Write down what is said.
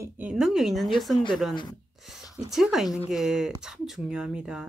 능력 있는 여성들은 이 재가 있는 게 참 중요합니다.